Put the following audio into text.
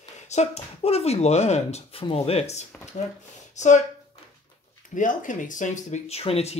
So what have we learned from all this? Right? So the alchemy seems to be Trinity.